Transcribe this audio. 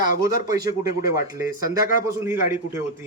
अगोदर पैसे कुठे कुठे वाटले, संध्याकाळपासून ही गाडी कुठे होती.